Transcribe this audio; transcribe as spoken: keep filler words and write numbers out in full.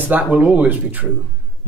That will always be true.